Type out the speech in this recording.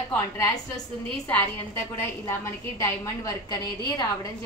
Contrast వస్తుంది. శారీ అంతా కూడా ఇలా మనకి డైమండ్ వర్క్ అనేది రావడం.